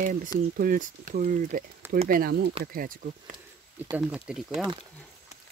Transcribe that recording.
무슨 돌배나무 그렇게 해가지고 있던 것들이고요.